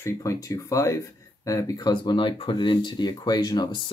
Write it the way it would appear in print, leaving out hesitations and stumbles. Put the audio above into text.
3.25, because when I put it into the equation of a